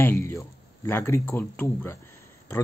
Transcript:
Meglio l'agricoltura.